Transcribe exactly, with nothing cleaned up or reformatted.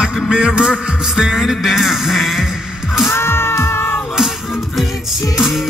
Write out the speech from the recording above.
Like a mirror, I'm staring it down. Hey.